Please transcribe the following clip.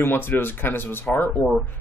Wants to do his kindness of his heart, or